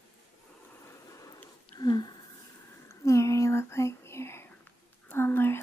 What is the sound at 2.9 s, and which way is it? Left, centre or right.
Whispering, centre.